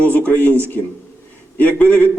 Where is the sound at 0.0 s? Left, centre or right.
Left.